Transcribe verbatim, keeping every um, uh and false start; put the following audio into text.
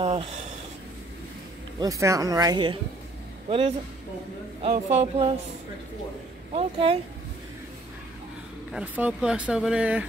Uh, little fountain right here. What is it? Oh, four plus. Okay. Got a four plus over there.